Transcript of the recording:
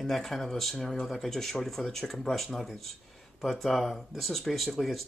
In that kind of a scenario like I just showed you for the chicken breast nuggets. But this is basically, it's